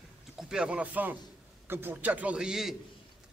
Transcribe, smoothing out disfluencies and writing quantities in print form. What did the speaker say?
De couper avant la fin, comme pour le calendrier.